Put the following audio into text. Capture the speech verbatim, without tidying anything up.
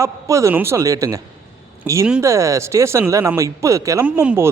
நாற்பது நிமிஷம் லேட்டுங்க. இந்த ஸ்டேஷனில் நம்ம இப்போ கிளம்பும்போது.